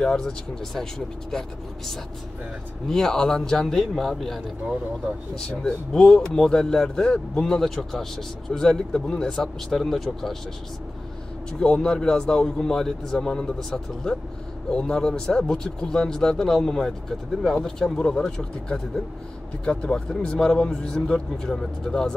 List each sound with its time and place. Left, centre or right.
0.0 s speech: centre
2.9 s a man's voice: centre
11.6 s speech: centre